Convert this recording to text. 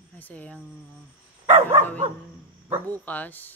Kasi ang gagawin bukas.